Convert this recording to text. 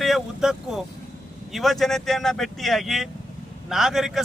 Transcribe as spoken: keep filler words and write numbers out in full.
ಉದ್ದಕ್ಕೂ ಯುವ ಜನತೆಯನ್ನ ಭೇಟಿಯಾಗಿ ನಾಗರಿಕ.